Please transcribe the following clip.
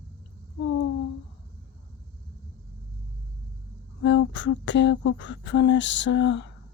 어, 매우 불쾌하고 불편했어요.